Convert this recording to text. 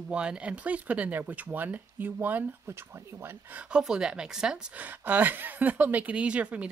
Won, and please put in there which one you won, which one you won. Hopefully that makes sense. That'll make it easier for me.